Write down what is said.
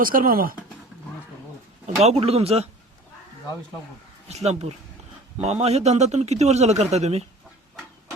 नमस्कार मामा. गाव कुठलं तुमचं? गाव इस्लामपूर. इस्लामपूर. मामा, हे धंदा तुम्ही किती वर्ष झालं करताय तुम्ही?